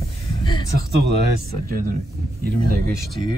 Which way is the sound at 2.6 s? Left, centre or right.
Right.